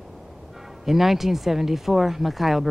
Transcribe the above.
In 1974, Mikhail